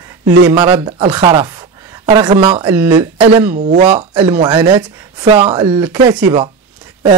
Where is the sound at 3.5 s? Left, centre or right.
Right.